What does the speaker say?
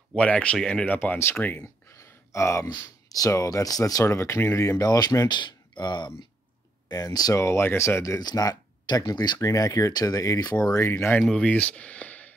what actually ended up on screen. So that's sort of a community embellishment. And so, like I said, it's not technically screen accurate to the 84 or 89 movies.